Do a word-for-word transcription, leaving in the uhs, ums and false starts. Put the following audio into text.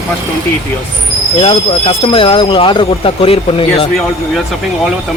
Past twenty-eight years. ஏதாவது customer ஏதாவது உங்களுக்கு ஆர்டர் கொடுத்தா கொரியர் பண்ணுவீங்களா? Yes, we all we are supplying all over.